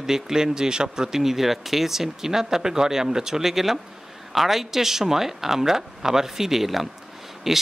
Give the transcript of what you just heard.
দেখলেন যে সব প্রতিনিধিরা খেয়েছেন কিনা। তারপরে ঘরে আমরা চলে গেলাম। 2:30-র সময় আমরা আবার ফিরে এলাম।